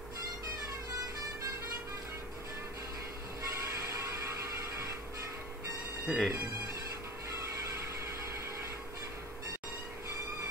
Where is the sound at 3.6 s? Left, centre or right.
Right.